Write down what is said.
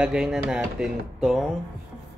Lagay na natin tong